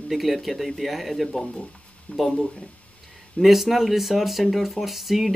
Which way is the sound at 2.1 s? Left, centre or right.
Left.